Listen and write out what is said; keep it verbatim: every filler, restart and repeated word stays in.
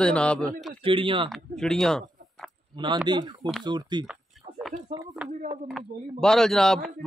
जनाब। चिड़ियां। चिड़ियां। उन्हां दी खूबसूरती। बहरहाल जनाब।